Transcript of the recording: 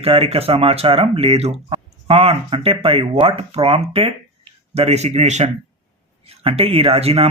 అధికారిక సమాచారం లేదు. ఆన్ అంటే పై. What prompted the resignation అంటే ఈ రాజీనామా.